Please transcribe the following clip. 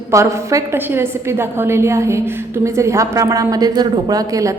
Perfect अशी recipe दाखवलेली आहे. तुम्ही जर ह्या प्रमाणामध्ये जर ढोकळा केला.